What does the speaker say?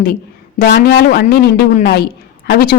ధాన్యాలు అన్నీ నిండి ఉన్నాయి. అవి.